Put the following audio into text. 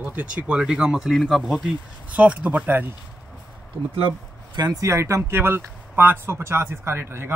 बहुत ही अच्छी क्वालिटी का मसलिन का बहुत ही सॉफ्ट दुपट्टा है जी। तो मतलब फैंसी आइटम केवल 550 इसका रेट रहेगा।